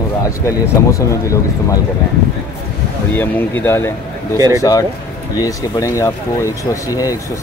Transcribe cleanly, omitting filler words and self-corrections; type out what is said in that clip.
और आजकल ये समोसे में भी लोग इस्तेमाल कर रहे हैं। और ये मूंग की दाल है 260, ये इसके पड़ेंगे आपको 180 है, 100।